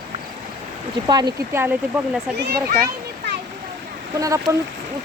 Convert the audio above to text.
म्हणजे पाणी किती आले ते बघण्यासाठीच बरं का. कुणाला पण.